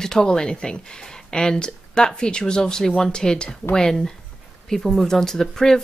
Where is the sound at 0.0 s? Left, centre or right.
Centre.